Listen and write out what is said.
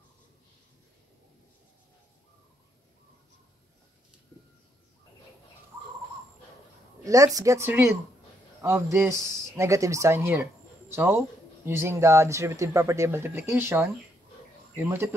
Let's get rid of this negative sign here. So, using the distributive property of multiplication, we multiply.